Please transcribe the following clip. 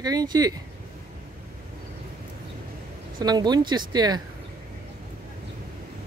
Kelinci. Senang buncis dia.